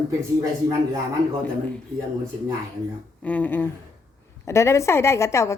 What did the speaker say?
มันเป็นสีไปสีมันก็อย่ามันขอแต่มันเพียงมันเสร็จง่ายนะพี่น้อง แต่ได้ไปใส่ได้ก็เจ้าก็